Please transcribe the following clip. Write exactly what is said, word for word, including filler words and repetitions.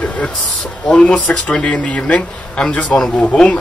It's almost six twenty in the evening. I'm just gonna go home.